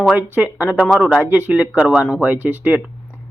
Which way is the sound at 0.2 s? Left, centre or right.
Right.